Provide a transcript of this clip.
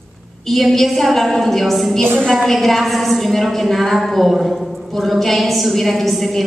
Y empiece a hablar con Dios, empiece a darle gracias primero que nada por lo que hay en su vida que usted tiene.